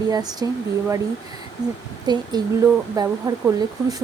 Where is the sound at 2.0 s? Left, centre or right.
Centre.